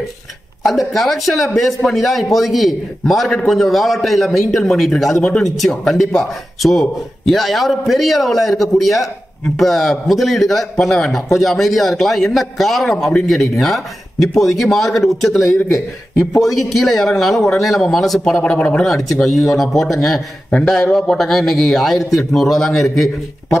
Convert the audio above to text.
அந்த கரெக்ஷனை பேஸ் பண்ணி தான் இப்போதைக்கு மார்க்கெட் கொஞ்சம் வாலட்டைல மெயின்டைன் பண்ணிட்டு இருக்கு. அது மட்டும் நிச்சயம் கண்டிப்பா. ஸோ யாரும் பெரிய அளவில் இருக்கக்கூடிய இப்போ முதலீடுகளை பண்ண வேண்டாம், கொஞ்சம் அமைதியாக இருக்கலாம். என்ன காரணம் அப்படின்னு கேட்டீங்கன்னா, இப்போதைக்கு மார்க்கெட் உச்சத்தில் இருக்கு. இப்போதைக்கு கீழே இறங்கினாலும் உடனே நம்ம மனசு பட பட பட படன்னு அடிச்சுக்கோ. ஐயோ நான் போட்டேங்க 2000 ரூபா போட்டேங்க, இன்னைக்கு 1800 ரூபா தாங்க இருக்கு.